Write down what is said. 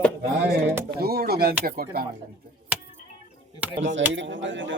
చూడు గంతే కొట్టాను. సైడ్.